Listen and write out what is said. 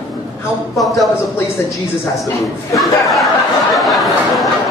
How fucked up is a place that Jesus has to move?